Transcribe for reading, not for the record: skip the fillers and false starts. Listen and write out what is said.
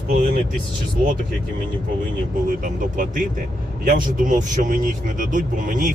Половиною тисячі злотих, які мені повинні були там доплатити. Я вже думав, що мені їх не дадуть, бо мені